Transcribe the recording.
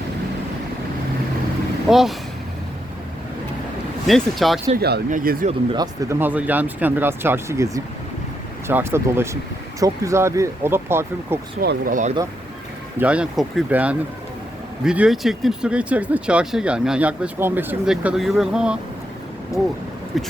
Oh. Neyse, çarşıya geldim ya, geziyordum biraz. Dedim hazır gelmişken biraz çarşı gezeyim. Çarşıda dolaşayım. Çok güzel bir oda parfümü kokusu var buralarda. Gerçekten kokuyu beğendim. Videoyu çektiğim süre içerisinde çarşıya geldim. Yani yaklaşık 15-20 dakikada yürüyorum ama bu 3.